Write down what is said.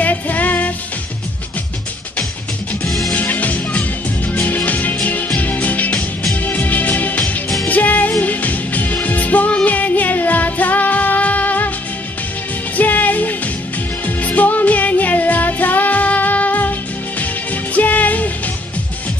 Też. Dzień, wspomnienie lata. Dzień, wspomnienie lata. Dzień.